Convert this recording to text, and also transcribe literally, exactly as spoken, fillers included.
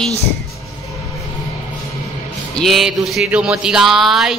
ये दूसरी रूम होती गाइस।